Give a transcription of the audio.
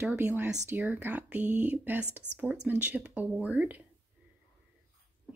Derby last year got the Best Sportsmanship Award.